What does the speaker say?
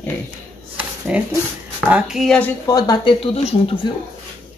É, certo? Aqui a gente pode bater tudo junto, viu?